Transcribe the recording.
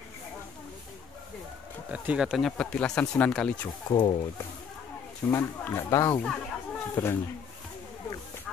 Tadi katanya petilasan Sunan Kalijogo, cuman nggak tahu sebenarnya.